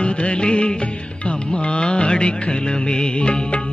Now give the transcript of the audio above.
ஆறுதலே அம்மா அடைக்கலமே.